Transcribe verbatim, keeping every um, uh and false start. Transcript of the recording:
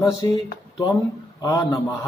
मनसि त्वम नमः।